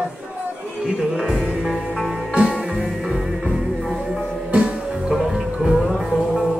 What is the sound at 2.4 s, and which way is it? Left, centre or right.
Music, centre.